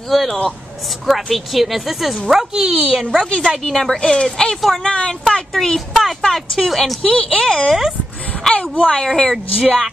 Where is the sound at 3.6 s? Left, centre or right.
Centre.